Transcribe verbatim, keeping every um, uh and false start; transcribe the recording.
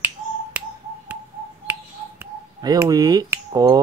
Ayo Wi, ko.